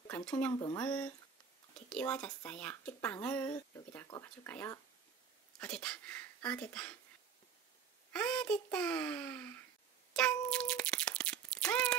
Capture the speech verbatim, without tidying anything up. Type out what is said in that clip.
간 투명봉을 이렇게 끼워줬어요. 식빵을 여기다 꼽아줄까요? 아, 됐다. 아, 됐다. 아, 됐다. 짠! 와!